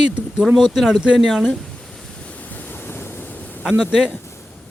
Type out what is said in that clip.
ഈ തുറമുഖത്തിനടുത്ത് തന്നെയാണ് അന്നത്തെ.